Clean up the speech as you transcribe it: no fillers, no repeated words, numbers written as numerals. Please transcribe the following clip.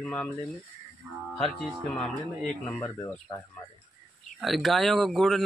मामले में, हर चीज़ के मामले में एक नंबर व्यवस्था है हमारे यहाँ। अरे गायों को गुड़।